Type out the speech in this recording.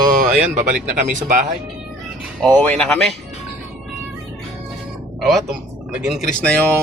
Ayan, babalik na kami sa bahay. Uuwi na kami. Awa, nag-increase na yung